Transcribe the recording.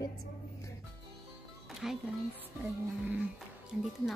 Hi guys, andito na.